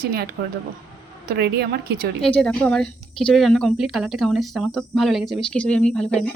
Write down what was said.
চিনি অ্যাড করে দেবো। তো রেডি আমার খিচুড়ি। এই যে দেখো আমার খিচুড়ি রান্না কমপ্লিট। কালারটা কেমন এসেছে? আমার তো ভালো লেগেছে বেশ, খিচুড়ি আমি ভালো খাই।